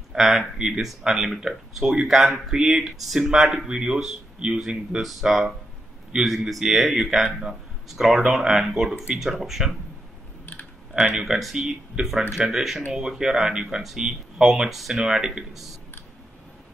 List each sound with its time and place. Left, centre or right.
0.1 s speech: centre
10.4 s typing: left
11.0 s speech: centre